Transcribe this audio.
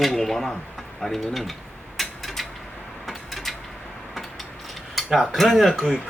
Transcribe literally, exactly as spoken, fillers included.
고구마나 아니면은 야, 그러냐 그.